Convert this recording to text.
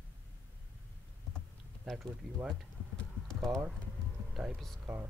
That would be what? Char, type is char.